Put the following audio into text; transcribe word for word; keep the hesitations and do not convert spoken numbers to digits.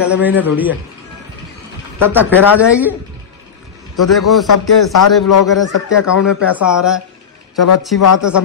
अगले महीने थोड़ी है, तब तक फिर आ जाएगी। तो देखो सबके सारे ब्लॉगर हैं, सबके अकाउंट में पैसा आ रहा है, चलो अच्छी बात है सब।